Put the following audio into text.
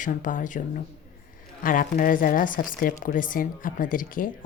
পাওয়ার জন্য। আর আপনারা যারা সাবস্ক্রাইব করেছেন আপনাদেরকে।